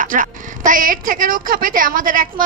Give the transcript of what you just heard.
তাই এর থেকে রক্ষা পেতে আমাদের একমাত্র।